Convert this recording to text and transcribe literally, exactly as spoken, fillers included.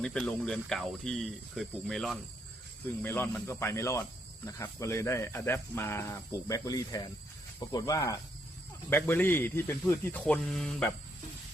นี่เป็นโรงเรือนเก่าที่เคยปลูกเมลอน ซึ่งเมลอนมันก็ไปไม่รอดนะครับ ก็เลยได้adapt มาปลูกแบล็คเบอรี่แทน ปรากฏว่า แบล็คเบอรี่ที่เป็นพืชที่ทนแบบ